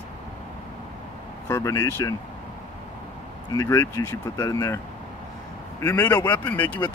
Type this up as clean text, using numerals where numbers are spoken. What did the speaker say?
Carbonation. And the grape juice, you put that in there. You made a weapon, Mickey, with